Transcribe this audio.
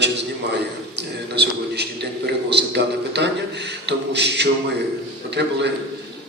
Знімає на сьогоднішній день, переносить дане питання, тому що ми отримали.